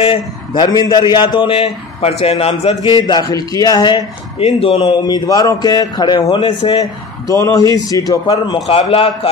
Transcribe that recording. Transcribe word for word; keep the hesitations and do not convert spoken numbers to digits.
धर्मेंद्र यादव ने पर्चा नामजदगी दाखिल किया है। इन दोनों उम्मीदवारों के खड़े होने से दोनों ही सीटों पर मुकाबला।